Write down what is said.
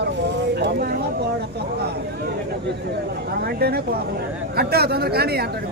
అంటేనే కోపం కట్ట తొందర కానీ అంటాడు.